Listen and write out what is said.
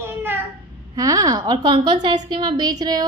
हाँ, और कौन कौन सा आइसक्रीम आप बेच रहे हो?